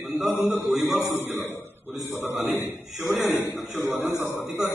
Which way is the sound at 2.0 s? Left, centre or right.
Left.